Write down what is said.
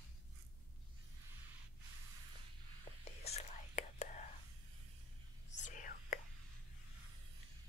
Feels like the silk.